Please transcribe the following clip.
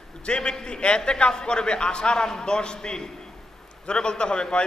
যে ব্যক্তি এতেকাফ করবে আশারান 10 দিন, জোরে বলতে হবে কয়?